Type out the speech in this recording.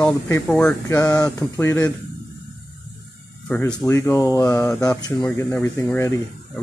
All the paperwork completed for his legal adoption. We're getting everything ready.